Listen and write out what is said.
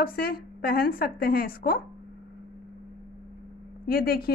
से पहन सकते हैं इसको। ये देखिए।